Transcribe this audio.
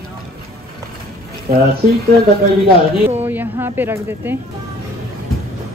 तो यहाँ पे रख देते हैं।